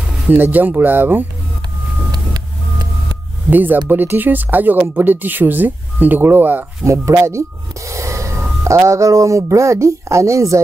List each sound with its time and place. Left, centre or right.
0.3 s speech: right
3.4 s speech: right
6.8 s speech: right